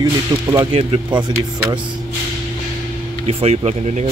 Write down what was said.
You need to plug in the positive first before you plug in the negative.